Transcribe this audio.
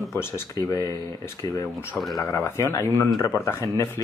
Pues escribe sobre la grabación. Hay un reportaje en Netflix.